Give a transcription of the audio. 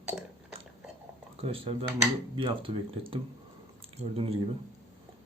Arkadaşlar, ben bunu bir hafta beklettim. Gördüğünüz gibi.